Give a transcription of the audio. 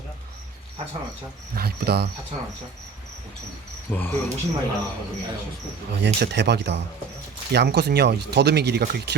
4,000원. 아, 이쁘다. 4,000원. 와. 그 50마리 나와가지고. 아, 얘는 진짜 대박이다. 이 암컷은요, 이 더듬이 길이가 그렇게.